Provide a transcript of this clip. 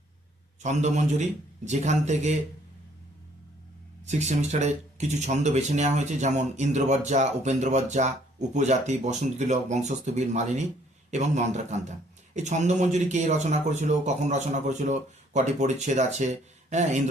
ছন্দমঞ্জুরি, যেখান থেকে সিক্স সেমিস্টারে কিছু ছন্দ বেছে নেওয়া হয়েছে, যেমন ইন্দ্রবজ্জা, উপেন্দ্রবজ্জা, উপজাতি, বসন্ত তিলক, বংশস্থবিল, মালিনী এবং মন্দ্রাকান্তা। এই ছন্দমঞ্জুরি কে রচনা করেছিল, কখন রচনা করেছিল, কটি পরিচ্ছেদ আছে, হ্যাঁ,